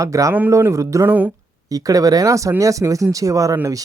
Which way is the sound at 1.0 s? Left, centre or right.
Right.